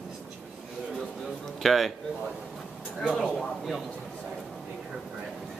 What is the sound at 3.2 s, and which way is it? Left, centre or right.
Speech, centre.